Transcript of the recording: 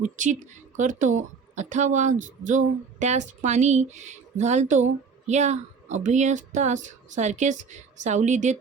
उचित करतो अथवा जो त्यास पाणी घालतो, या अभयहस्तास सारखेच सावली देतो.